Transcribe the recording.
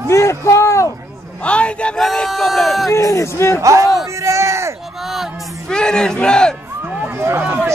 Mirko! Ajde bre, Mirko bre! Finish, Mirko! Ajde, Mire! Finish bre!